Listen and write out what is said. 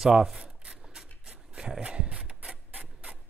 Off. Okay.